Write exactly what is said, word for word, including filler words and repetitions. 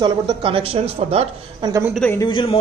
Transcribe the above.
All about the connections for that. And coming to the individual.